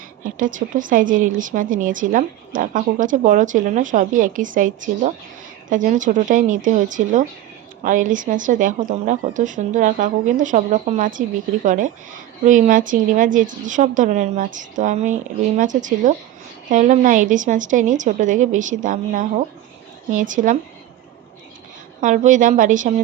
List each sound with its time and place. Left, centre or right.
0.3 s a woman's voice: right
22.0 s a woman's voice: right